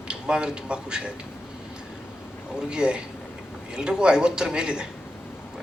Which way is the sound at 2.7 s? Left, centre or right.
Centre.